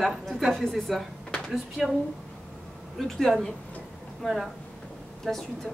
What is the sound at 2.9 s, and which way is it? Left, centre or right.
A woman's voice, centre.